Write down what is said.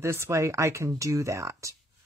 This way I can do that.